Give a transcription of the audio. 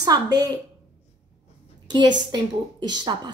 Saber que esse tempo está passando.